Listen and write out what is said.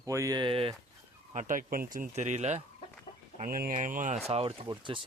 போய் அட்டாக் பண்ணுச்சுன்னு தெரியல. அநியாயமாக சாவடிச்சு போட்டுச்சு.